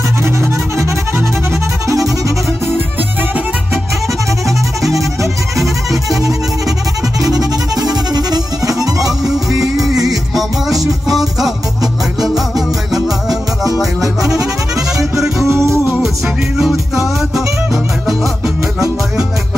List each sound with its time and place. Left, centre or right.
0.2 s music: right
3.0 s music: right
4.5 s music: centre
7.2 s music: right
9.2 s music: centre
15.1 s music: centre
15.4 s music: right